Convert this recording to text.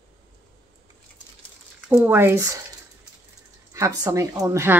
Always have something on hand.